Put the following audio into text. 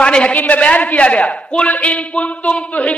हकीम में बयान किया गया, कुल इन कुंतुम।